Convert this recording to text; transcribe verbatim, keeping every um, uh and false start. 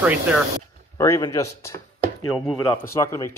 Right there. Or even just, you know, move it up. It's not gonna make